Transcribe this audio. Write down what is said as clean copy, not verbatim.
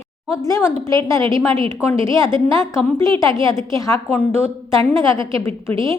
ಮೊದಲೇ ಒಂದು ಪ್ಲೇಟ್ನ ರೆಡಿ ಮಾಡಿ ಇಟ್ಕೊಂಡಿರಿ. ಅದನ್ನು ಕಂಪ್ಲೀಟಾಗಿ ಅದಕ್ಕೆ ಹಾಕ್ಕೊಂಡು ತಣ್ಣಗಾಗಕ್ಕೆ ಬಿಟ್ಬಿಡಿ.